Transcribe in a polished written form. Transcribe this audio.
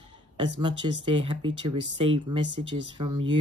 As much as they're happy to receive messages from you.